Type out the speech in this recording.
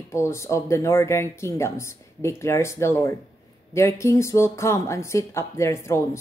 Peoples of the northern kingdoms, declares the Lord. Their kings will come and set up their thrones.